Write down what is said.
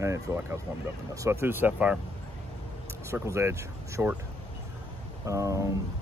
I didn't feel like I was warmed up enough. So I threw the Sapphire, Circle's Edge, short.